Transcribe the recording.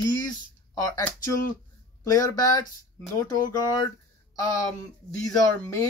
These are actual player bats, no Toguard. These are made.